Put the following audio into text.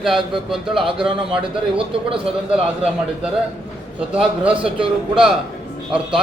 ಆಗಬೇಕು ಅಂತೇಳಿ ಆಗ್ರಹನ ಮಾಡಿದ್ದಾರೆ. ಇವತ್ತು ಕೂಡ ಸದನದಲ್ಲಿ ಆಗ್ರಹ ಮಾಡಿದ್ದಾರೆ. ಸ್ವತಃ ಗೃಹ ಸಚಿವರು ಕೂಡ ಅವ್ರ.